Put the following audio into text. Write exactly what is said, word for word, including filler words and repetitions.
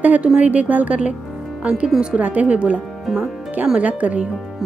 है तुम्हारी देखभाल कर ले। अंकित मुस्कुराते हुए बोला, माँ क्या मजाक कर रही हो।